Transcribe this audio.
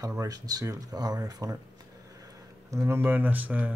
Calibration seal, it's got RAF on it. And the number, and that's